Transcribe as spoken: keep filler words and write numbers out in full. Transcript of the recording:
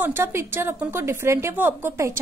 कौन सा पिक्चर अपन को डिफरेंट है वो आपको पहचान।